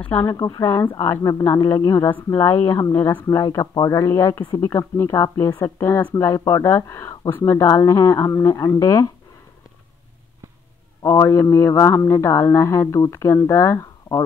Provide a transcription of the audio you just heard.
अस्सलाम वालेकुम फ्रेंड्स, आज मैं बनाने लगी हूँ रसमलाई। हमने रसमलाई का पाउडर लिया है, किसी भी कंपनी का आप ले सकते हैं रसमलाई पाउडर। उसमें डालने हैं हमने अंडे और ये मेवा हमने डालना है दूध के अंदर और।